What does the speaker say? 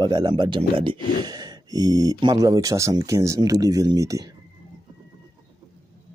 Bagay la m pa t janm gade. E m ap jwe avèk 75, m tou leve l mete.